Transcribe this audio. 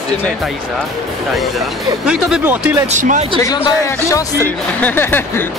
Cześć, Taiza. Taiza. No i to by było tyle, trzymajcie się. Wyglądają jak siostry.